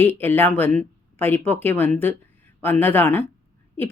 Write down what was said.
എല്ലാം പരിപ്പൊക്കെ വെന്ത് വന്നതാണ്.